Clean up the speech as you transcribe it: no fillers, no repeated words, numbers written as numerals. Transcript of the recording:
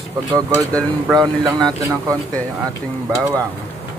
Pag golden brown lang natin ng konti yung ating bawang.